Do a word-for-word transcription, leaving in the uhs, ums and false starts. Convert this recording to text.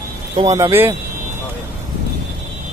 ¿Cómo andan? ¿Bien? Todo bien.